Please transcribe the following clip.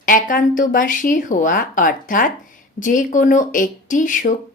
একান্তবাসী হওয়া অর্থাৎ যে কোনো একটি শক্তি।